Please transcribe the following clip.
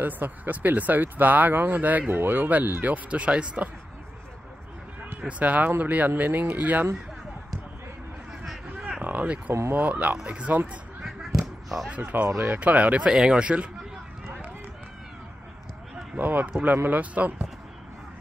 Det skal spille seg ut hver gang, og det går jo veldig ofte skeis, da. Skal vi se her om det blir gjenvinning igjen. Ja, de kommer. Ja, ikke sant? Ja, så klarerer de for en gangs skyld. Da var problemet løst, da.